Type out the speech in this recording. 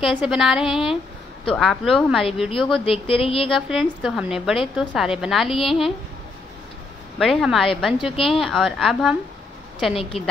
कैसे बना रहे हैं। तो आप लोग हमारी वीडियो को देखते रहिएगा फ्रेंड्स। तो हमने बड़े तो सारे बना लिए हैं, बड़े हमारे बन चुके हैं और अब हम चने की।